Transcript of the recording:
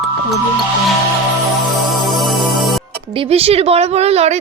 ডিভিসির বড় বড় লরি।